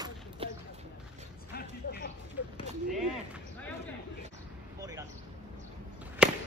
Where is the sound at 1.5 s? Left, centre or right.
Left.